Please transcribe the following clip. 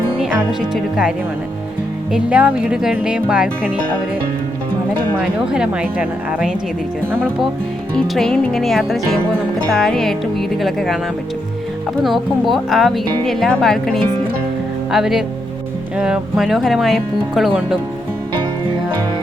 എന്നെ ആകർഷിച്ചൊരു കാര്യമാണ് എല്ലാ വീടുകളുടെയും ബാൽക്കണി അവർ വളരെ മനോഹരമായിട്ടാണ് അറേഞ്ച് ചെയ്തിരിക്കുന്നത്. നമ്മളിപ്പോൾ ഈ ട്രെയിനിൽ ഇങ്ങനെ യാത്ര ചെയ്യുമ്പോൾ നമുക്ക് താഴെയായിട്ട് വീടുകളൊക്കെ കാണാൻ പറ്റും. അപ്പോൾ നോക്കുമ്പോൾ ആ വീടിന്റെ എല്ലാ ബാൽക്കണീസിലും അവർ മനോഹരമായ പൂക്കൾ കൊണ്ടും.